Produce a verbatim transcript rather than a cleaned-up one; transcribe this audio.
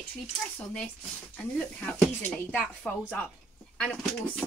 Literally press on this and look how easily that folds up. And of course,